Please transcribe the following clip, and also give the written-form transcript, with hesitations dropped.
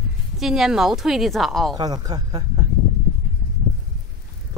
今年毛退的早。看看看看看。